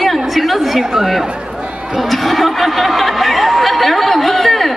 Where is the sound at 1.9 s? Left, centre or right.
Centre.